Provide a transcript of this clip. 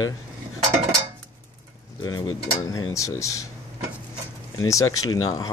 Doing it with one hand, so it's actually not